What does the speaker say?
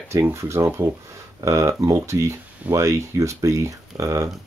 For example, multi-way USB.